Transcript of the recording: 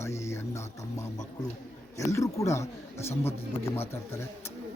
ತಾಯಿ, ಅಣ್ಣ, ತಮ್ಮ, ಮಕ್ಕಳು ಎಲ್ಲರೂ ಕೂಡ ಆ ಸಂಬಂಧದ ಬಗ್ಗೆ ಮಾತಾಡ್ತಾರೆ.